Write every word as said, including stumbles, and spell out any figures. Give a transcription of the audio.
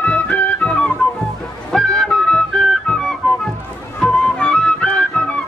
(no speech)